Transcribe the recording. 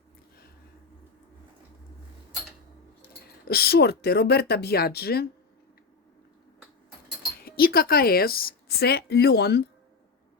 Шорти Роберта Б'яджі. І ККС – це льон.